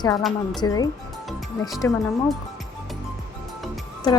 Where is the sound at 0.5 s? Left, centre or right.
Centre.